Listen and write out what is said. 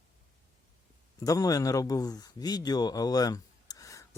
Давно я не робив відео, але